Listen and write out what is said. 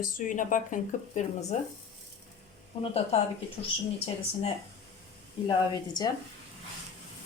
Suyuna bakın, kıpkırmızı. Bunu da tabii ki turşunun içerisine ilave edeceğim.